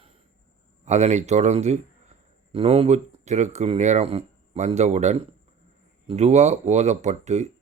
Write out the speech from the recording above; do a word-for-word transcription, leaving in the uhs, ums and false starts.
அதனைத் தொடர்ந்து நோன்பு திறக்கும் நேரம் வந்தவுடன் துவா ஓதப்பட்டு.